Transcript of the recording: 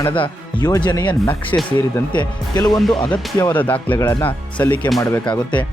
ಯೋಜನೆಯ ನಕ್ಷೆ ಸೇರಿದಂತೆ ಕೆಲವೊಂದು ಅಗತ್ಯವಾದ ದಾಖಲೆಗಳನ್ನು ಸಲ್ಲಿಕೆ ಮಾಡಬೇಕಾಗುತ್ತೆ.